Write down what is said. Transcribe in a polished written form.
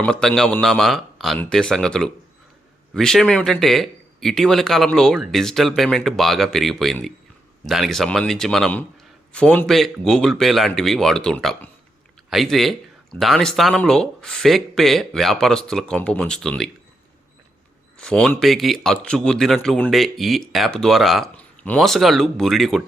అప్రమత్తంగా ఉన్నామా? అంతే సంగతులు. విషయం ఏమిటంటే, ఇటీవలి కాలంలో డిజిటల్ పేమెంట్ బాగా పెరిగిపోయింది. దానికి సంబంధించి మనం PhonePe, Google pay లాంటివి వాడుతూ ఉంటాం. అయితే దాని స్థానంలో ఫేక్ పే వ్యాపారస్తుల కొంప ముంచుతుంది. ఫోన్పేకి అచ్చుగుద్దినట్లు ఉండే ఈ యాప్ ద్వారా మోసగాళ్ళు బురిడి.